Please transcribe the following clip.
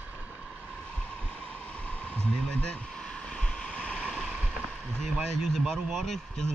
Just leave like that. You see why I use the bottled water? Just